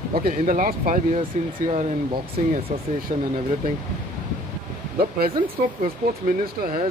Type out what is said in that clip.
Okay, in the last 5 years since you are in boxing association and everything, the present sports minister has